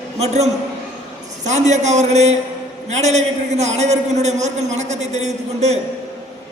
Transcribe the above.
மற்றும் சாந்தி அக்கா அவர்களே, மேடையில் வீற்றிருக்கின்ற அனைவருக்கும் என்னுடைய முதற்கண் வணக்கத்தை தெரிவித்துக் கொண்டு.